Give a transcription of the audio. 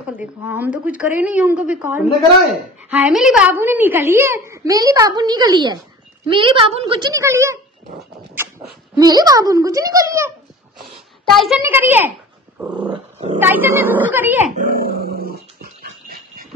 देखो, हम तो कुछ करे नहीं, हमको बेकार। तुमने करा है? हाँ, मेरी बाबू ने निकली है, मेरी बाबू निकली है, मेरी बाबू ने कुछ निकली है, मेरी बाबू ने कुछ निकली है। टाइसन ने करी है, टाइसन ने सुसु करी है।